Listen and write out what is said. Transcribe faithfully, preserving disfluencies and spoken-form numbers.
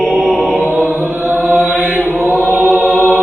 Подай,